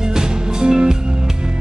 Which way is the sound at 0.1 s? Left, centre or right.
Right.